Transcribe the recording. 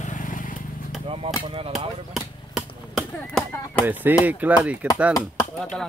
Le vamos a poner alambre, pues. Pues sí, Clary, ¿qué tal?